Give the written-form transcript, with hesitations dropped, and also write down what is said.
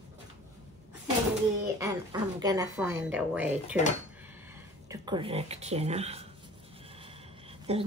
thingy, and I'm gonna find a way to correct, you know. There's